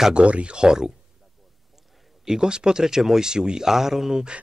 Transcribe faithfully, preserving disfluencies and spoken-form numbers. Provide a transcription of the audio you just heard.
Ka gori Horu. I Gospod reče Mojsiju i Aronu.